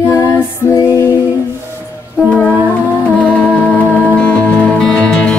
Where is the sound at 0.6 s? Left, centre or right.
Right.